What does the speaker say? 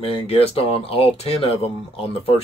Man guessed on all 10 of them on the first.